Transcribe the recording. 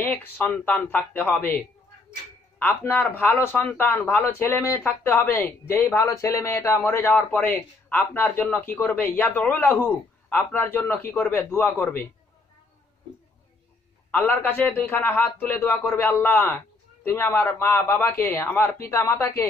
নেক সন্তান থাকতে হবে, আপনার ভালো সন্তান, ভালো ছেলে মেয়ে থাকতে হবে। যেই ভালো ছেলে মেয়েটা মরে যাওয়ার পরে আপনার জন্য কি করবে? ইয়াদউলাহু, আপনার জন্য কি করবে? দোয়া করবে। আল্লাহর কাছে দুইখানা হাত তুলে দোয়া করবে, আল্লাহ তুমি আমার মা বাবাকে, আমার পিতা মাতাকে।